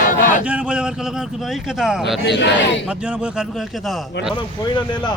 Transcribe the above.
మధ్యాహ్న భోజన వర్గాల ఐక్యత, మధ్యాహ్న భోజన కార్మికుల ఐక్యత. మనం పోయిన నెల.